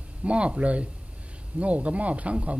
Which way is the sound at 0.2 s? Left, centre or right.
Right.